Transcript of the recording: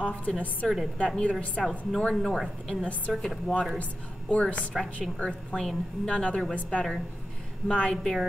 Often asserted that neither south nor north in the circuit of waters or stretching earth plain, none other was better. My bear.